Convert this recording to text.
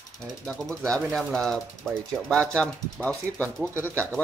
Đấy, đang có mức giá bên em là 7.300.000, báo ship toàn quốc cho tất cả các bác.